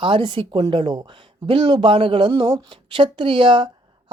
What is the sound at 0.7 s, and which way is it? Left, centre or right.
A woman's voice, right.